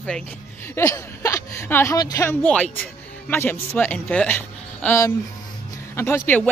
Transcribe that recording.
Thing. I haven't turned white. Imagine I'm sweating, but I'm supposed to be a